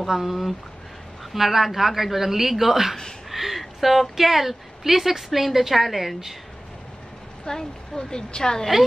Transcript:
Mukhang ngarag, haggard, walang ligo. So, Kiel, please explain the challenge. Blindfolded challenge.